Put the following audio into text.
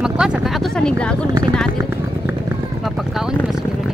Magkuan sa ato sa niglagon mo sinaati mapagkaon mas siguro.